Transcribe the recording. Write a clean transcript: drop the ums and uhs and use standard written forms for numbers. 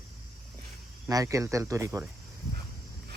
নারকেল তেল তৈরি করে।